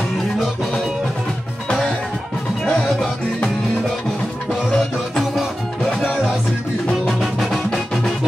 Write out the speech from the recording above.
Yìí lógo. Ẹ bá mi yìí lógo. Lọ́rọ́jọ́júmọ́ ló dára sí mi o.